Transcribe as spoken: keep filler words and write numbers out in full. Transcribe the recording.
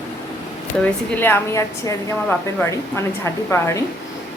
তো বেসিক্যালি আমি যাচ্ছি আজকে আমার বাপের বাড়ি, মানে ঝাঁটি পাহাড়ি।